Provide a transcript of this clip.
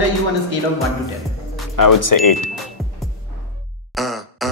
Are you on a scale of 1 to 10? I would say 8.